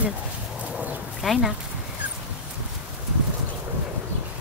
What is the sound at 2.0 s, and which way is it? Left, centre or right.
Dog, right.